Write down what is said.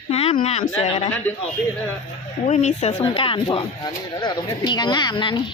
ງາມ ງາມ ເສື້ອກໍໄດ້. อุ้ย มีเสื้อสงกรานต์พร้อม นี่ก็งามนะนี่